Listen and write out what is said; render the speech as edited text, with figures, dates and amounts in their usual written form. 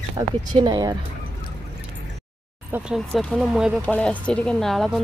ଆଉ କିଛି ନାହିଁ ୟାର। ତ ଫ୍ରେଣ୍ଡସ୍, ଦେଖନ୍ତୁ, ମୁଁ ଏବେ ପଳେଇ ଆସିଛି ଟିକେ ନାଳ।